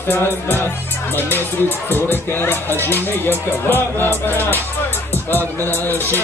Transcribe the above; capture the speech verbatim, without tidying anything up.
真似する。それから始めようか。わがままなわがままな。